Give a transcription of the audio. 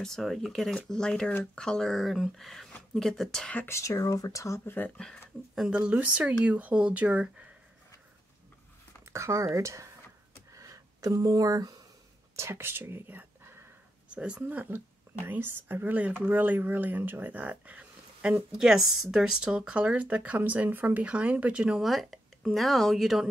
So you get a lighter color and you get the texture over top of it. And the looser you hold your card, the more texture you get. So isn't that look nice? I really, really, really enjoy that. And yes, there's still color that comes in from behind, but you know what? Now you don't